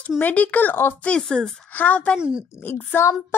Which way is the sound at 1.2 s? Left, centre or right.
Centre.